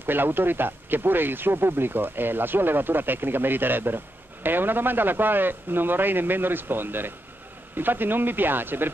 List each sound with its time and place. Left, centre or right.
0.0 s speech: right